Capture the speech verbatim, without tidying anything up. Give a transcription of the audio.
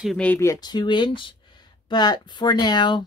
To maybe a two inch, but for now,